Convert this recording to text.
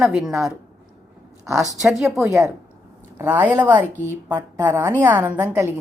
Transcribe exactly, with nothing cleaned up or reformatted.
విన్నారు, ఆశ్చర్యపోయారు. రాయలవారికి పట్టరాని ఆనందం కలిగింది.